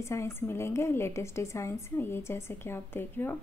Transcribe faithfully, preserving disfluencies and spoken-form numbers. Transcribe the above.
Designs मिलेंगे, latest designs हैं ये, जैसे कि आप देख रहे हो।